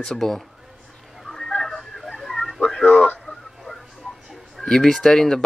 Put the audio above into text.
For sure. You be studying the